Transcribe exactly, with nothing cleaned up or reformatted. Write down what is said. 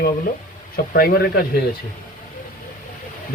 ওগুলো সব প্রাইমারের কাজ হয়ে গেছে।